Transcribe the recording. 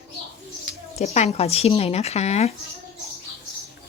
เจ๊ปานขอชิมหน่อยนะคะ